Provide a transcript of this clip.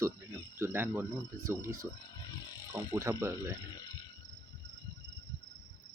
สุดนะครับ จุดด้านบนนู่นเป็นสูงที่สุด ของภูทับเบิกเลยนะครับ